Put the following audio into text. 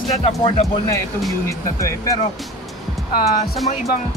Not affordable na itong unit na to eh. Pero sa mga ibang